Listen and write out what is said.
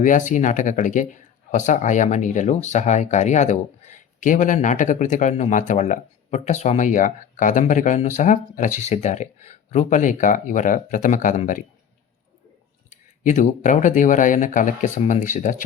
ಹವ್ಯಾಸಿ ನಾಟಕಗಳಿಗೆ ಹೊಸ ಆಯಾಮ ನೀಡಲು ಸಹಾಯಕಾರಿಯಾದವು. ಕೇವಲ ನಾಟಕ ಕೃತಿಗಳನ್ನು ಮಾತ್ರವಲ್ಲ, ಪುಟ್ಟಸ್ವಾಮಯ್ಯ ಕಾದಂಬರಿಗಳನ್ನು ಸಹ ರಚಿಸಿದ್ದಾರೆ. ರೂಪಲೇಖ ಇವರ ಪ್ರಥಮ ಕಾದಂಬರಿ. ಇದು ಪ್ರೌಢದೇವರಾಯನ ಕಾಲಕ್ಕೆ ಸಂಬಂಧಿಸಿದ.